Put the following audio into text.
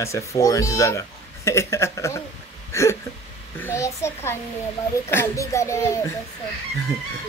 I say $400. My second neighbor, we can bigger than right there.